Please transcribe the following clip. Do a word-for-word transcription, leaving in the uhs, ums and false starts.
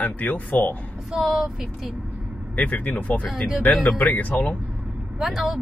Until four. Four fifteen. eight fifteen to four fifteen. Uh, the, Then the break is how long? One hour.